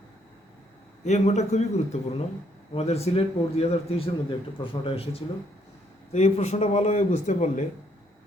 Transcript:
এই অঙ্কটা খুবই গুরুত্বপূর্ণ। আমাদের সিলেট বোর্ড 2023-এর মধ্যে একটা প্রশ্নটা এসেছিল। তো এই প্রশ্নটা ভালোভাবে বুঝতে পারলে।